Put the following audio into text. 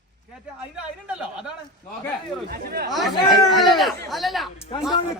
അതിനുണ്ടല്ലോ, അതാണ്. അല്ലല്ല.